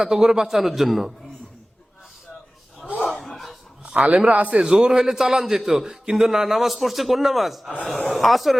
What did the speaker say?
তো করে বাঁচানোর জন্য। আলেমরা আছে, জোহর হইলে চালান যেত, কিন্তু না, নামাজ পড়ছে কোন নামাজ? আসরের।